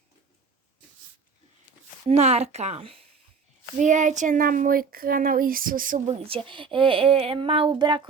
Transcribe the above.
Narka. Wbijajcie na mój kanał i subujcie. Mało brakuje.